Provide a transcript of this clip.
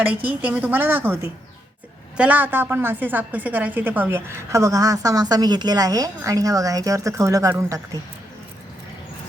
काढायची ते मी तुम्हाला दाखवते. चला आता आपण मासे साफ कसे करायचे ते पाहूया. हा बघा, हा असा मासा मी घेतलेला आहे आणि हा बघा, ह्याच्यावरचं खवलं काढून टाकते.